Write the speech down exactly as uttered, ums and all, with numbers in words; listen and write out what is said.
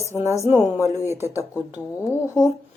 Вона знову малюєте таку дугу.